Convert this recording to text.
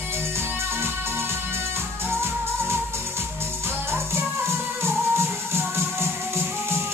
But I gotta let it go.